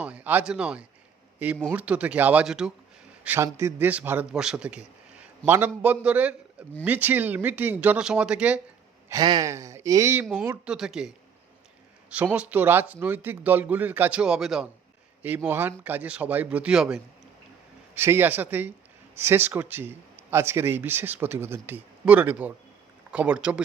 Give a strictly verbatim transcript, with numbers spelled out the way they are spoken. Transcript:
আজ নয়, এই মুহূর্ত থেকে আওয়াজ উঠুক শান্তির দেশ ভারতবর্ষ থেকে, মানববন্দরের মিছিল, মিটিং, জনসভা থেকে। হ্যাঁ, এই মুহূর্ত থেকে সমস্ত রাজনৈতিক দলগুলির কাছেও আবেদন, এই মহান কাজে সবাই ব্রতী হবেন, সেই আশাতেই শেষ করছি আজকের এই বিশেষ প্রতিবেদনটি। ব্যুরো রিপোর্ট, খবর চব্বিশ।